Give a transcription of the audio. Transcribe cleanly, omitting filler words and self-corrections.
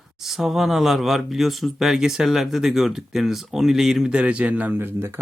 Savanalar var. Biliyorsunuz belgesellerde de gördükleriniz 10 ile 20 derece enlemlerinde.